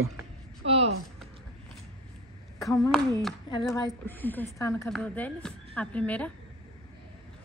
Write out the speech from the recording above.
Ó. Calma aí. Ela vai encostar no cabelo deles? A primeira.